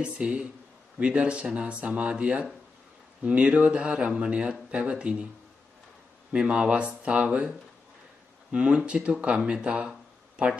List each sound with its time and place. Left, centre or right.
0.0 s speech: right
6.3 s speech: centre